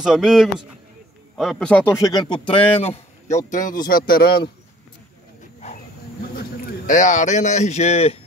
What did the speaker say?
Amigos, aí o pessoal tá chegando pro treino, que é o treino dos veteranos. É a Arena RG.